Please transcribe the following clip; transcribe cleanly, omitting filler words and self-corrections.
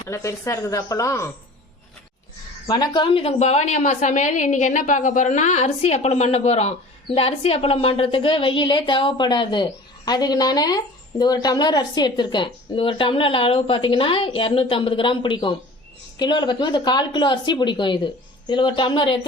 நல்லா பெருசாக இருக்குது அப்பளம். வணக்கம், இது உங்கள் பவானி அம்மா சமையல். இன்றைக்கி என்ன பார்க்க போகிறோன்னா அரிசி அப்பளம் பண்ண போகிறோம். இந்த அரிசி அப்பளம் பண்ணுறதுக்கு வெயிலே தேவைப்படாது. அதுக்கு நான் இந்த ஒரு டம்ளர் அரிசி எடுத்திருக்கேன். இந்த ஒரு டம்ளர் அளவு பார்த்தீங்கன்னா 250 கிராம் பிடிக்கும். கிலோவில் பார்த்தீங்கன்னா இது 1/4 கிலோ அரிசி பிடிக்கும். இதில் ஒரு டம்ளர் எடுத்து.